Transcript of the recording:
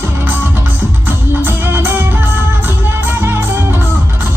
(no speech)